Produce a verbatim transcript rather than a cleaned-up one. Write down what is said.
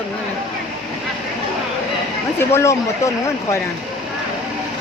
มันสิบ่ล่มบ่ต้นเงินคอยนั่น